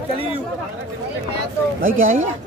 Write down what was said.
भाई क्या है ये?